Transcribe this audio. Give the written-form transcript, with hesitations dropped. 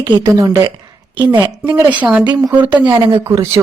എത്തുന്നുണ്ട്. ഇന്ന് നിങ്ങളുടെ ശാന്തി മുഹൂർത്തം ഞാനങ്ങ് കുറിച്ചു.